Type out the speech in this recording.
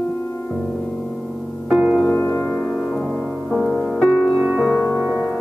(no speech)